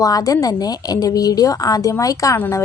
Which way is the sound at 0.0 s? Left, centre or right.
Left.